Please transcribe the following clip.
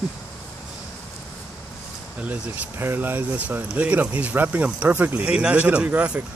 The lizard's paralyzed. That's fine. Look at him. He's wrapping him perfectly. Hey, National Geographic.